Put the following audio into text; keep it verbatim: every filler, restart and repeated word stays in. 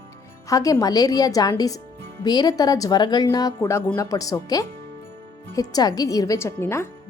ಹಾಗೆ malaria, jaundice, ಬೇರೆ ಥರ ಜ್ವರಗಳನ್ನ ಕೂಡ ಗುಣಪಡಿಸೋಕೆ ಹೆಚ್ಚಾಗಿ ಇರುವೆ ಚಟ್ನಿನ.